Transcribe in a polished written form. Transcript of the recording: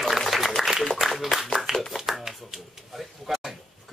あれ他ないの？